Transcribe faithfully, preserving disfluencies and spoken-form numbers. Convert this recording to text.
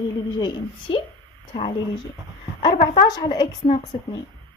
لي جاي انتي، تعالي لي جاي. أربعتاش على x ناقص اثنين.